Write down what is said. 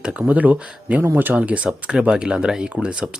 ಇದಕ್ಕೆ ಮೊದಲು ನೀವು ನಮ್ಮ ಚಾನಲ್ಗೆ ಸಬ್ಸ್ಕ್ರೈಬ್ ಆಗಿಲ್ಲ ಅಂದರೆ ಈ ಕೂಡಲೇ.